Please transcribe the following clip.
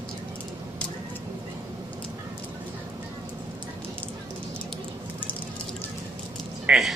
Eh.